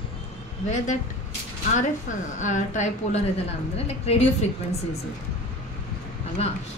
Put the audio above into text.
Where that RF tripolar ಇದೆಲ್ಲ ಅಂದರೆ like radio frequencies ಅಲ್ವಾ?